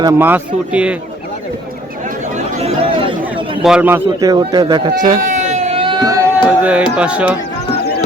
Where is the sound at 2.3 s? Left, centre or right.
Right.